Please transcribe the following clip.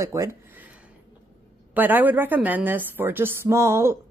Liquid. But I would recommend this for just small